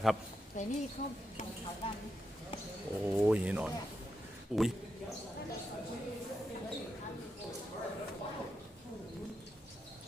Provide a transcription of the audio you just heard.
ครับ แต่นี่เขาทำขาวดำ โอ้ยหินอ่อน อุ้ย